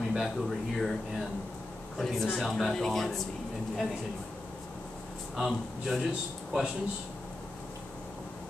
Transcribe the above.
Back over here and clicking the It's not sound back on counted against me. Okay. and continuing. Judges, questions?